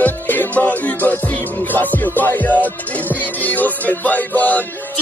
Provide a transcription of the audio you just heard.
Immer übertrieben krass gefeiert, in Videos mit Weibern.